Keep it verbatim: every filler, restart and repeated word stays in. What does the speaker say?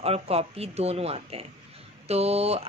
और कॉपी दोनों आते हैं। तो।